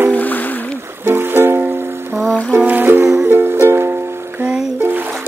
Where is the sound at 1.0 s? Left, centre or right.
Right.